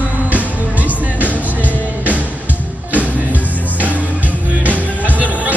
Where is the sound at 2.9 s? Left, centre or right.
Right.